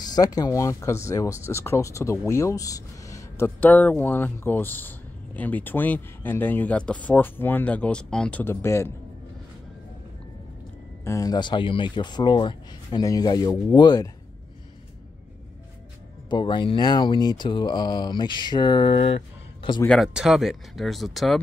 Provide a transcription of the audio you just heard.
Second one, because it's close to the wheels. The third one goes in between, and then you got the fourth one that goes onto the bed. And that's how you make your floor. And then you got your wood. But right now we need to make sure, because we got to tub it. There's the tub.